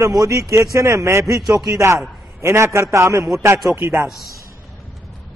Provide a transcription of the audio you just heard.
મોદી કે છે ને, મેં ભી ચોકીદાર, એના કરતા અમે મોટા ચોકીદાર.